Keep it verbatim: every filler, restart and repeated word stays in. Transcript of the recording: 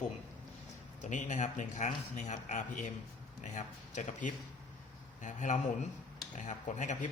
ปุ่ม ตัวนี้นะครับหนึ่งครั้งนะครับ อาร์ พี เอ็ม นะครับจะกระพริบ นะครับให้เราหมุนนะครับกดให้กระพริบ